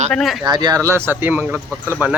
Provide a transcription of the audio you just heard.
பண்ணுங்க. யார் யாரெல்லாம் சத்தியமங்கலத்து பக்கத்தில்.